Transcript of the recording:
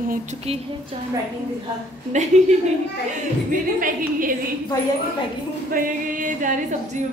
हो चुकी है चाय। पैकिंग दिखा। नहीं, मेरी पैकिंग ये रही, भैया की पैकिंग। भैया की ये जा रही सब्जी।